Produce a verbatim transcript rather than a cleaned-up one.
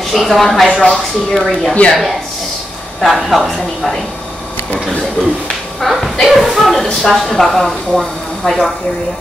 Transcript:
She's on hydroxyurea. Yeah. Yes. If that helps anybody. Don't turn your boot. Huh? They were just having a discussion about that on the forum, hydroxyurea.